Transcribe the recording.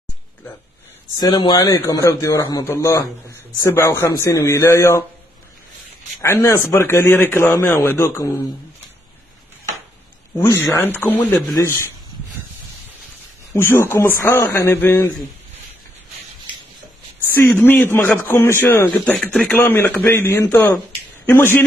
السلام عليكم خوتي ورحمة الله. 57 ولاية. عالناس بركة اللي réclamaو هذوكم، وجه عندكم ولا بلج؟ وجوهكم صحاح. أنا بنتي السيد ميت ما غادكمش، قلت تحكي تريكلامي القبايلي انت. Imaginez.